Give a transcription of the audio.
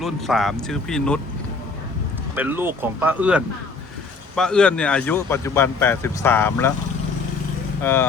รุ่น3ชื่อพี่นุช เป็นลูกของป้าเอื้อน ป้าเอื้อนเนี่ยอายุปัจจุบัน 83 แล้ว